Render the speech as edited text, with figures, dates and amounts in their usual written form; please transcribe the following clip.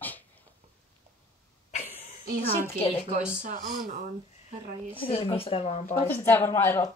Ihan Sitkeitä kiihkoissa on. Herra jestas. Silmistä vaan paistaa. Kohta pitää varmaan erottaa.